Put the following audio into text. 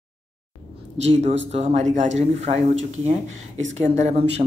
जी दोस्तों, हमारी गाजरें भी फ्राई हो चुकी हैं। इसके अंदर अब हम।